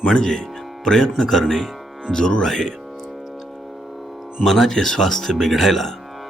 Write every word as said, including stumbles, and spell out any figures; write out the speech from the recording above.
म्हणजे प्रयत्न करणे जरूर आहे. मनाचे स्वास्थ्य बिघडायला.